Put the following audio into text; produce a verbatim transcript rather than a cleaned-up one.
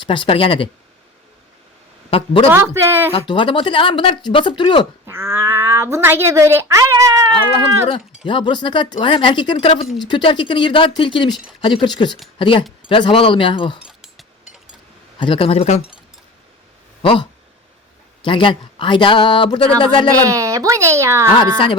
Süper süper, gel hadi. Bak burada. Oh be. Bak duvarda motel, anam bunlar basıp duruyor. Ya bunlar yine böyle. Ay! Allah'ım bura. Ya burası ne kadar. Anam erkeklerin tarafı kötü, erkeklerin yeri daha tehlikeliymiş. Hadi yukarı çıkıyoruz. Hadi gel. Biraz hava alalım ya. Oh. Hadi bakalım, hadi bakalım. Oh. Gel gel. Ayda burada da Aman lazerler var. be, bu ne ya? Aa, bir saniye.